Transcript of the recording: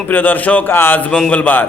প্রিয় দর্শক, আজ মঙ্গলবার।